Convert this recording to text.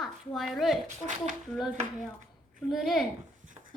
좋아요를 꾹꾹 눌러주세요. 오늘은.